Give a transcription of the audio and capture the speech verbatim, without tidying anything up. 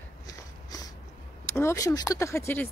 Ну, в общем, что-то хотели.